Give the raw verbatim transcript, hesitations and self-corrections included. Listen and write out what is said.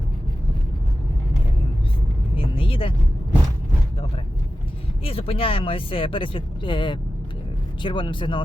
Ні, він, він не їде. Добре. І зупиняємось перед світ- е, червоним сигналом.